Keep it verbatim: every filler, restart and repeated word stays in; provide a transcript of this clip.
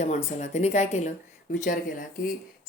त्या माणसाला. त्यांनी काय केलं, विचार केला की.